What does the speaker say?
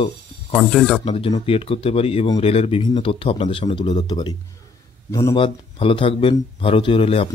Content আপনাদের জন্য create করতে পারি এবং রেলের বিভিন্ন তথ্য আপনাদের সামনে তুলে ধরতে পারি। ধন্যবাদ, ভালো থাকবেন। ভারতীয় রেলে।